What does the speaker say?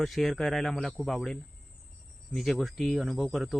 Share करायला मला खूप आवडेल. मी जे गोष्टी अनुभव करतो.